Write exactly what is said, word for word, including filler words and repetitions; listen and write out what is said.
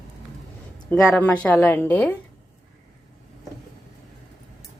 గరం మసాలా అండి.